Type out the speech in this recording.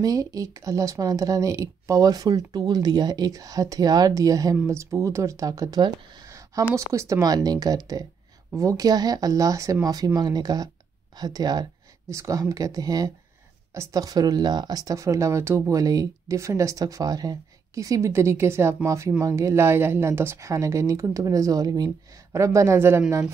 हमें एक अल्लाह सुब्हानहू तआला ने एक पावरफुल टूल दिया है, एक हथियार दिया है, मज़बूत और ताकतवर, हम उसको इस्तेमाल नहीं करते। वो क्या है? अल्लाह से माफ़ी मांगने का हथियार, जिसको हम कहते हैं अस्तगफिरुल्लाह, अस्तगफिरुल्लाह व अतूबु अलैहि। डिफरेंट अस्तगफार हैं, किसी भी तरीके से आप माफ़ी मांगे। ला इलाहा इल्ला अंता सुब्हानका इन्नी कुन्तु मिनज़ ज़ालिमीन, रब्बना ज़लमना।